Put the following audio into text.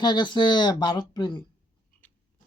গেছে ভারত প্রেমী।